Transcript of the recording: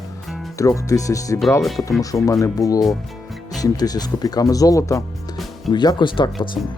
3000 зібрали, тому що в мене було 7 тисяч з копійками золота. Ну, якось так, пацани.